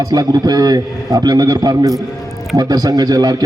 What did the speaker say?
5 लाख रुपये आपल्या नगर पारनेर मतदारसंघाच्या लाडक्या.